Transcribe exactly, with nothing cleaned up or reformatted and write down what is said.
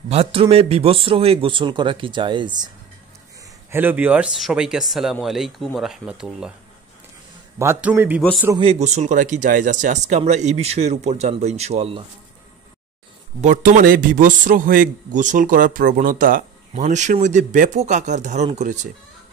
বাথরুমে বিবস্ত্র হয়ে গোসল করা কি জায়েজ? হ্যালো ভিউয়ার্স, সবাইকে আসসালামু আলাইকুম রহমতুল্লাহ। বাথরুমে বিবস্ত্র হয়ে গোসল করা কি জায়েজ আছে? আজকে আমরা এই বিষয়ের উপর জানবো ইনশাআল্লাহ। বর্তমানে বিবস্ত্র হয়ে গোসল করার প্রবণতা মানুষের মধ্যে ব্যাপক আকার ধারণ করেছে।